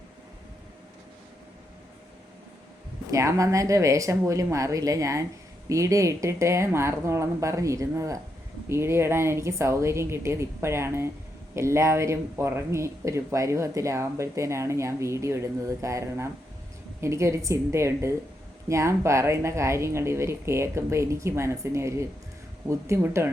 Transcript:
ഞാൻ വന്നതിന്റെ വേഷം പോലും മാറിയില്ല. ഞാൻ വീഡിയോ ഇട്ടിട്ടേ മാറുന്നുള്ളെന്ന് പറഞ്ഞിരുന്നതാണ്. വീഡിയോ ഇടാൻ എനിക്ക് സൗകര്യം കിട്ടിയത് ഇപ്പോഴാണ്. എല്ലാവരും ഉറങ്ങി ഒരു പരുവത്തിലാകുമ്പോഴത്തേനാണ് ഞാൻ വീഡിയോ ഇടുന്നത്. കാരണം എനിക്കൊരു ചിന്തയുണ്ട്, ഞാൻ പറയുന്ന കാര്യങ്ങൾ ഇവർ കേൾക്കുമ്പോൾ എനിക്ക് മനസ്സിനൊരു ബുദ്ധിമുട്ടുണ്ട്.